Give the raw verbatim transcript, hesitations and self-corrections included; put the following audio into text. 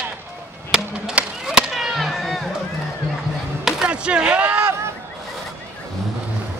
Get that shit up!